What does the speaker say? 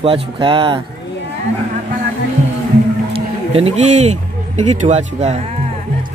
Dua juga. Dan iki dua juga.